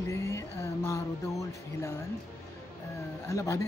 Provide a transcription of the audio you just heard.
مع رودولف هلال. هلا بعدين.